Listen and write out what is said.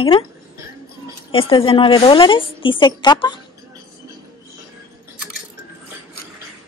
Negra. Esta es de $9. Dice capa.